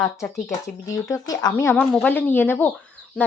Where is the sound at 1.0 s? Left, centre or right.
Left.